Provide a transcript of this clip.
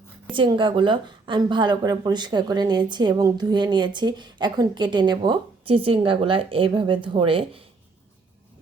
চিচিঙ্গাগুলো আমি ভালো করে পরিষ্কার করে নিয়েছি এবং ধুয়ে নিয়েছি। এখন কেটে নেব চিচিঙ্গাগুলো এইভাবে ধরে।